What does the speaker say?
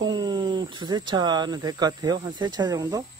총 두세 차는 될 것 같아요. 한 세 차 정도?